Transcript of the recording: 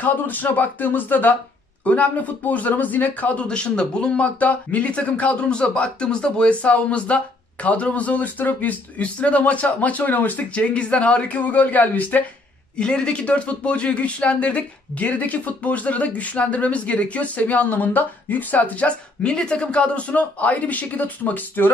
Kadro dışına baktığımızda da önemli futbolcularımız yine kadro dışında bulunmakta. Milli takım kadromuza baktığımızda bu hesabımızda kadromuzu oluşturup üstüne de maç oynamıştık. Cengiz'den harika bir gol gelmişti. İlerideki 4 futbolcuyu güçlendirdik. Gerideki futbolcuları da güçlendirmemiz gerekiyor. Seviye anlamında yükselteceğiz. Milli takım kadrosunu ayrı bir şekilde tutmak istiyorum.